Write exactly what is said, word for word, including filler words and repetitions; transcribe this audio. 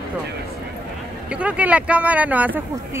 Yo creo que la cámara no hace justicia.